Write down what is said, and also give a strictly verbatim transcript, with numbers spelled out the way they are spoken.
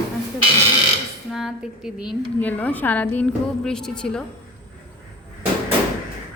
আজকে বৃষ্টি স্নাত একটি দিন গেল, সারাদিন খুব বৃষ্টি ছিল।